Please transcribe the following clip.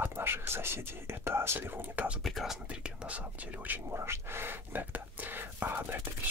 От наших соседей это слив унитаза. Прекрасный триггер, на самом деле, очень мурашит иногда. А на этой